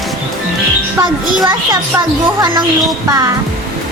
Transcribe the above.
Pag-iwas sa pagguho ng lupa.